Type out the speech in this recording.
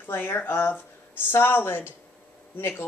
Layer of solid nickel.